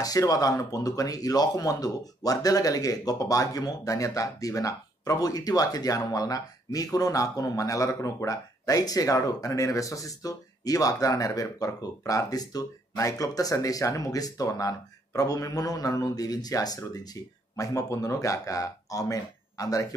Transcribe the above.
ఆశీర్వాదాలను పొందుకొని ఈ లోకమందు వర్ధిల్లగలిగే గొప్ప భాగ్యము, ధన్యత, దీవెన ప్రభు ఇట్టి వాక్య ధ్యానం వలన మీకును నాకును మనెల్లరకును కూడా దయచేయగలడు అని నేను విశ్వసిస్తూ ఈ వాగ్దాన నెరవేర్పు కొరకు ప్రార్థిస్తూ నా ఈ క్లుప్త సందేశాన్ని ముగిస్తూ ఉన్నాను. ప్రభు మిమ్మును నన్ను దీవించి ఆశీర్వదించి మహిమ పొందును గాక. ఆమేన్. అందరికీ.